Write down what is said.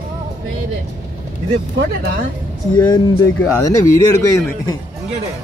ഇത് ഫോട്ടോടാ. എന്റെ അതന്നെ വീഡിയോ എടുക്കുകയെന്ന്.